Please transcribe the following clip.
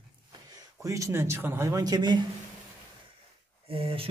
Kuyu içinden çıkan hayvan kemiği. Şu.